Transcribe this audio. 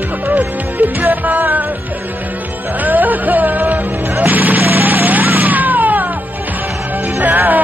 Ina!